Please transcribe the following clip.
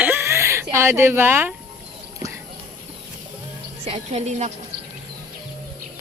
Ah, diba? Si Actually na.